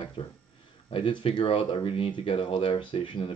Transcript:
I did figure out I really need to get a hot air station in the